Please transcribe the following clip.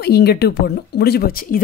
இங்கே 2 போடணும். முடிஞ்சு போச்சு. இது.